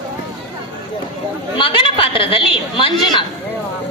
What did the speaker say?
ಮಗನ ಪಾತ್ರದಲ್ಲಿ ಮಂಜುನಾಥ್.